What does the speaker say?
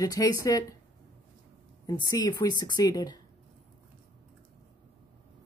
To taste it and see if we succeeded.